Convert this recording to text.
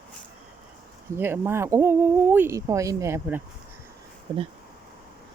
เยอะมาก โอ้ยอีพ่ออีแม่พุ่นนะ พุ่นนะ